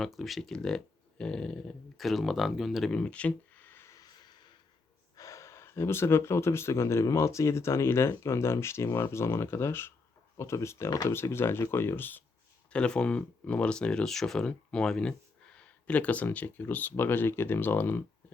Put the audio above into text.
Bir şekilde kırılmadan gönderebilmek için. Bu sebeple otobüste gönderebilirim. 6-7 tane ile göndermişliğim var bu zamana kadar. Otobüse güzelce koyuyoruz. Telefon numarasını veriyoruz şoförün, muavinin. Plakasını çekiyoruz. Bagaja eklediğimiz alanın.